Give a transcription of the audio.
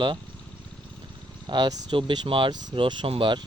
আজ 24 মার্চ, রোজ সোমবার।